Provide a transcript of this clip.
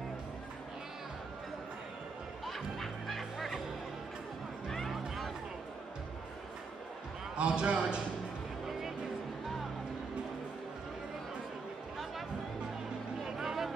Our judge.